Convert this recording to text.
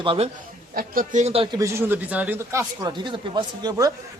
পারবেন। একটা থেকে কিন্তু আরেকটা বেশি সুন্দর ডিজাইন, এটা কিন্তু কাজ করা, ঠিক আছে, পেপার সিল্কের উপরে।